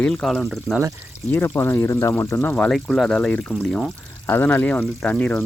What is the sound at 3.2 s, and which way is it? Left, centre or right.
Speech, centre.